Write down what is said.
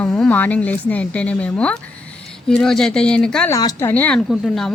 Morning లేచిన వెంటనే మేము ఈరోజు అయితే కనుక లాస్ట్ అని అనుకుంటున్నాము.